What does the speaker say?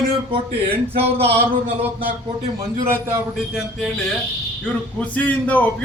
ಕೋಟಿ, 8,644 ಕೋಟಿ ಮಂಜೂರಾತಿ ಆಗ್ಬಿಟ್ಟೈತೆ ಅಂತೇಳಿ ಇವರು ಖುಷಿಯಿಂದ ಒಪ್ಪಿಗೆ.